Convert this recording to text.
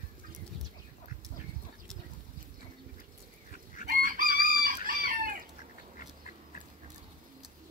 (no speech)